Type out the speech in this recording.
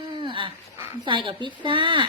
อ่ะ ใส่กับพิซซ่า